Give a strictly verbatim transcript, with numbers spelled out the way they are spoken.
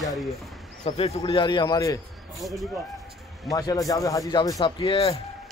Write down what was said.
जा रही है, सफ़ेद टुकड़ी जा रही है हमारे माशाल्लाह जावेद हाजी जावेद साहब की है।